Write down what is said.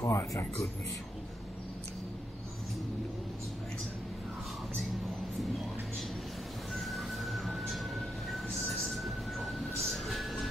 Quiet, thank goodness.